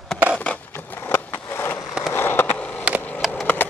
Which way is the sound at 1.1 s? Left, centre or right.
Left.